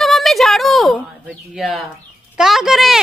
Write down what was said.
Mummy झाड़ू। बिटिया। का करे?